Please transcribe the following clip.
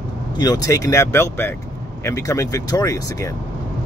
You know, taking that belt back and becoming victorious again.